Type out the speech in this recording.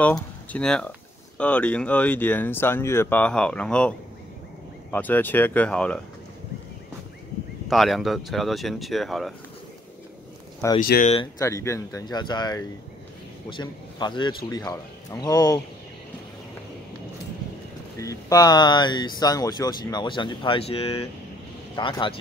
今天2021年3月8号，然后把这些切割好了，大梁的材料都先切好了，还有一些在里面，等一下再，我先把这些处理好了。然后礼拜三我休息嘛，我想去拍一些打卡。